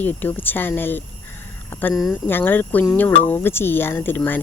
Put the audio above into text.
YouTube channel. അപ്പം ഞങ്ങളൊരു കുഞ്ഞു വ്ളോഗ് ചെയ്യാമെന്ന് തീരുമാനിച്ചു.